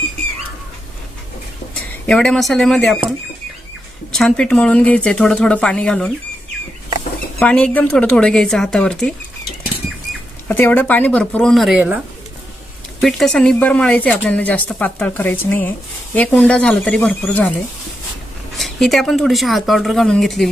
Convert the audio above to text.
एवढ्या मसाल्यामध्ये आपण छान पीठ मळून घ्यायचंय, थोडं थोडं पाणी घालून. पाणी एकदम थोडं थोडं घ्यायचं हातावरती. आता एवढं पाणी भरपूर होणार आहे याला. पीठ कसं निब्बर मळायचं आपल्याला, जास्त पातळ करायचं नाहीये. एक उंडा झाला तरी भरपूर झाले. इथे आपण थोडीशी हळद पावडर घालून घेतलेली.